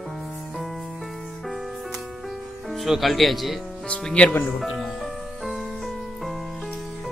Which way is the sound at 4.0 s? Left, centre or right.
Centre.